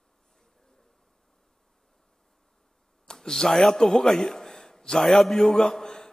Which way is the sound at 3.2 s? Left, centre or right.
Centre.